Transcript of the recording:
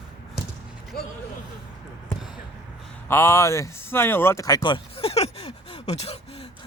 아, 네. 스나이면 올라갈 때 갈걸.